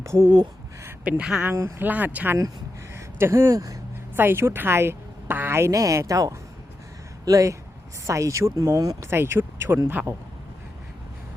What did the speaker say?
ภู เป๋นตางลาดชัน จะหื้อใส่ชุดไทยต๋ายแน่เจ้า เลยใส่ชุดม้ง ใส่ชุดชนเผ่า